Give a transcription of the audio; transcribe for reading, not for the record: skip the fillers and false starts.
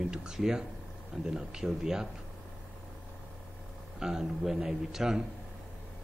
To clear, and then I'll kill the app. And when I return,